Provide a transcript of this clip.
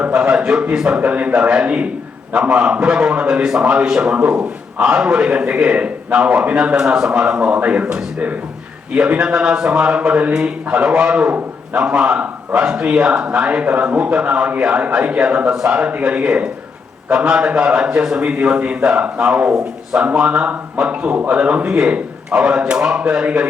ಜ್ಯೋತಿ ಸರ್ಕಲ್ನಿಂದ rally ನಮ್ಮ ಪುರಭವನದಲ್ಲಿ ಸಮಾವೇಶಗೊಂಡು 6:30 ಗಂಟೆಗೆ ನಾವು ಅಭಿನಂದನಾ ಸಮಾರಂಭವನ್ನು ಏರ್ಪಡಿಸಿದ್ದೇವೆ. ಈ ಅಭಿನಂದನಾ ಸಮಾರಂಭದಲ್ಲಿ ಹಲವಾರು ನಮ್ಮ ರಾಷ್ಟ್ರೀಯ ನಾಯಕರ ನೂತನವಾಗಿ ಆಯ್ಕೆಯಾದಂತಹ ಸಾರಥಿಗಳಿಗೆ ಕರ್ನಾಟಕ ರಾಜ್ಯ ಸಮಿತಿ ವತಿಯಿಂದ ನಾವು ಸನ್ಮಾನ ಮತ್ತು ಅದರೊಂದಿಗೆ ಅವರ ಜವಾಬ್ದಾರಿಗಳಿಗೆ.